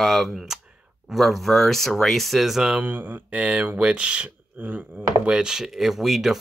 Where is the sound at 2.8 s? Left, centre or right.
Right.